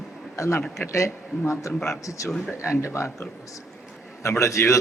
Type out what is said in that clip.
അത് നടക്കട്ടെ എന്ന് മാത്രം പ്രാർത്ഥിച്ചുകൊണ്ട് ഞാൻ എന്റെ വാക്കുകൾ. നമ്മുടെ ജീവിത.